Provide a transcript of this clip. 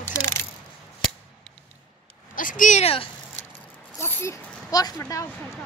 Let's get a watch my dog.